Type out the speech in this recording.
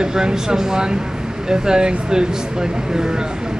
Bring someone, if that includes like your.